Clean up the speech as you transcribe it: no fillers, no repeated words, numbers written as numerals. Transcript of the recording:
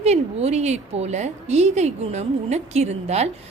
ஓரியைப் போல ஈகை குணம் உனக்கிருந்தால்.